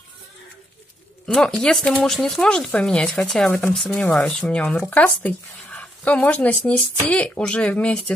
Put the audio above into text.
Но если муж не сможет поменять, хотя я в этом сомневаюсь, у меня он рукастый, то можно снести уже вместе.